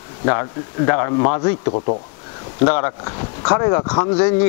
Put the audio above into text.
だからまずいってこと。だから彼が完全に。